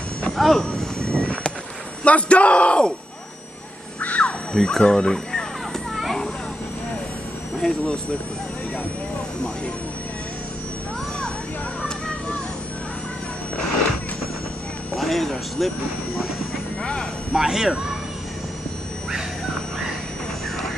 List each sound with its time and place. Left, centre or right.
0.3 s speech: centre
1.1 s a sound: left
2.0 s a man's voice: left
4.0 s a sound: left
4.6 s speech: centre
7.6 s speech: centre
15.0 s speech: centre
16.8 s speech: centre
17.3 s speech: centre